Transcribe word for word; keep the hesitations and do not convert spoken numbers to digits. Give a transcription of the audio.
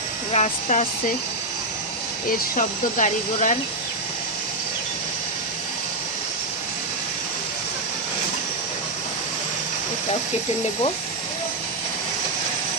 রাস্তা আছে, এর শব্দ গাড়ি ঘোড়ার। এটাও কেটে নেব।